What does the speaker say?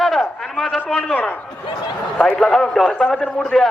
आणि माझा तोंड जोडा. साईडला घालून ठेवायला सांगा तरी मूड द्या.